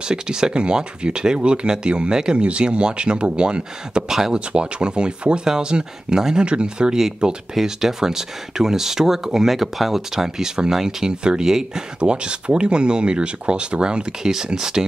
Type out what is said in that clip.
60-second watch review. Today we're looking at the Omega Museum Watch number 1, the Pilot's Watch, one of only 4,938 built. It pays deference to an historic Omega Pilot's timepiece from 1938. The watch is 41 millimeters across the round of the case and stainless.